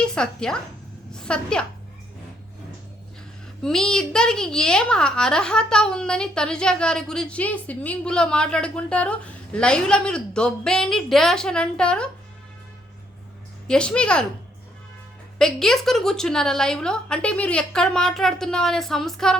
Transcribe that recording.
సత్య సత్య, మీ ఇద్దరికి ఏం అర్హత ఉందని తనుజ గారి గురించి స్విమ్మింగ్ పూల్లో మాట్లాడుకుంటారు, లైవ్లో మీరు దొబ్బేయండి డాష్ అని అంటారు. యష్మి గారు పెగ్గేసుకుని కూర్చున్నారా లైవ్లో? అంటే మీరు ఎక్కడ మాట్లాడుతున్నాం అనే సంస్కారం.